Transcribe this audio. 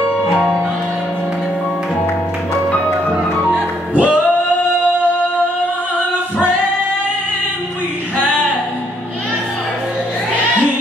What a friend we have.